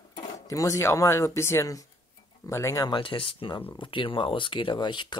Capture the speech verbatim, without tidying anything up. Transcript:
Die muss ich auch mal ein bisschen mal länger mal testen, ob die nochmal ausgeht, aber ich traue.